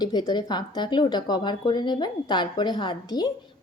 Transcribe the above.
ভেতরে ফাঁক থাকলে ওটা কভার করে নেবেন। তারপরে হাত দিয়ে।